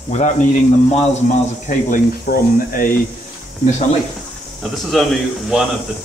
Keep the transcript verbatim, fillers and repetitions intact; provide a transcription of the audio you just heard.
Without needing the miles and miles of cabling from a Nissan Leaf. Now this is only one of the